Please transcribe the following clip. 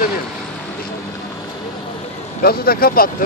Dönüyor. Gazı da kapattım.